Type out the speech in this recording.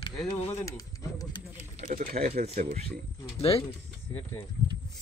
এটা তো খাই ফেলছে বসি। দেই।